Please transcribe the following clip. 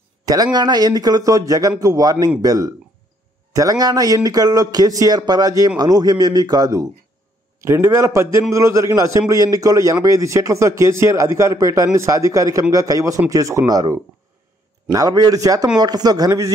తెలంగాణ ఎన్నికలతో జగన్కు warning bell. Telangana ఎన్నికల్లో కేసీఆర్ పరాజయం అనూహ్యమేమీ కాదు. 2018లో జరిగిన అసెంబ్లీ ఎన్నికల్లో 85 సీట్లతో కేసీఆర్ అధికార పీఠాన్ని సాధికారికంగా కైవసం చేసుకున్నారు. 47% ఓట్లతో ఘన విజయం.